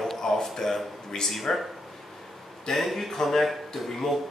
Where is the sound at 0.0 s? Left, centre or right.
Centre.